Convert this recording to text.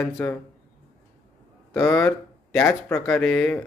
तर त्याच प्रकारे.